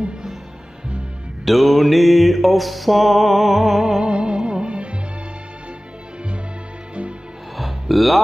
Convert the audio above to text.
Donner au fond.